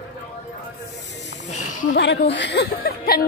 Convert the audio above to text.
मुबारक हो।